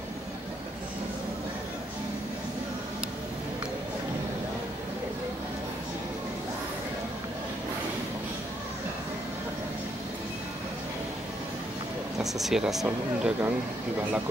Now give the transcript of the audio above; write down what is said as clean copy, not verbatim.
Das ist hier der Sonnenuntergang über Lago.